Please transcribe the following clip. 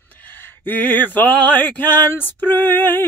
If I can spray.